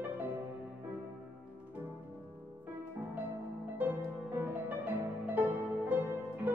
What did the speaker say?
(no speech)